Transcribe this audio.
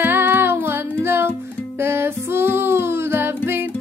Now I know the fool I've been.